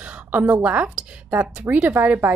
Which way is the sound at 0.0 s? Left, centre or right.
Centre.